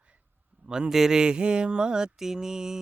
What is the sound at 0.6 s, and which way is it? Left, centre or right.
Speech, centre.